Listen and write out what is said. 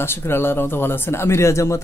আশা করি আল্লাহর রহমতে ভালো আছেন। আমি রিয়াজ আহমদ।